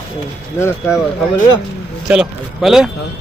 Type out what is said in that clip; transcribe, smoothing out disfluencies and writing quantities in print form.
ના ના, કાંઈ વાંધો ખબર. ચલો ભલે.